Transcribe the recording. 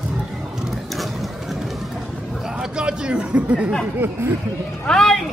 I got you! Ej!